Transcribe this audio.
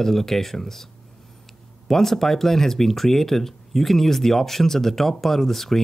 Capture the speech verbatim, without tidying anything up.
Other locations. Once a pipeline has been created, you can use the options at the top part of the screen.